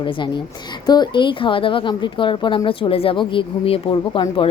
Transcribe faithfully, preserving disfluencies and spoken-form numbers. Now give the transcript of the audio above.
করে জানিও। তো এই খাওয়া দাওয়া কমপ্লিট করার পর আমরা চলে যাব, গিয়ে ঘুমিয়ে পড়বো, কারণ পরে।